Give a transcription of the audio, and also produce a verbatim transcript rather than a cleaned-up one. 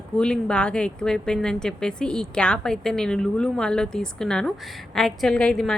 Cooling బాగా ఎక్కువైపోయిందని చెప్పేసి ఈ క్యాప్ అయితే నేను లూలు మాల్లో తీసుకున్నాను. యాక్చువల్గా ఇది.